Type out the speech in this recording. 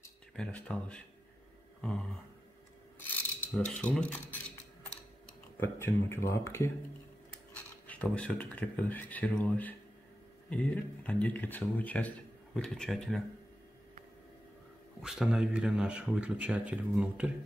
Теперь осталось засунуть, подтянуть лапки, чтобы все это крепко зафиксировалось, и надеть лицевую часть выключателя. Установили наш выключатель внутрь.